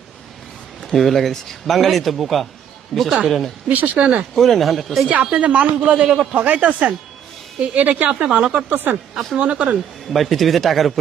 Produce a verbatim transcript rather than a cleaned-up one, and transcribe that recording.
এভাবে লাগাই দিছি। বাঙালি তো বোকা, বিশ্বাস করে না। বিশ্বাস করে না, করে না হান্ড্রেড। এই যে আপনি যে মানুষগুলো যে ব্যাপার ঠগাইতেছেন, এটা কি আপনি ভালো করতেছেন আপনি মনে করেন? ভাই, পৃথিবীতে টাকার উপর।